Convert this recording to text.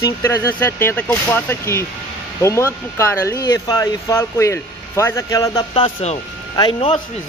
370 que eu faço aqui. Eu mando pro cara ali e falo com ele, faz aquela adaptação. Aí nós fizemos.